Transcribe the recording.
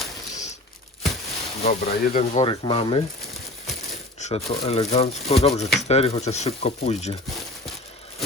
Dobra, jeden worek mamy. Trzeba to elegancko. Dobrze, cztery, chociaż szybko pójdzie.